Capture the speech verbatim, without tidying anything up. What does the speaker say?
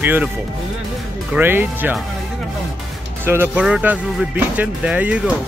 Beautiful. Great job. So the parottas will be beaten. There you go.